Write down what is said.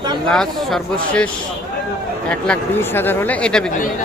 Last সর্বশেষ 1,20,000 হলে এটা বিক্রি করবে।